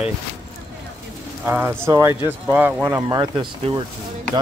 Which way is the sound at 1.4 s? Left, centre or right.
Centre.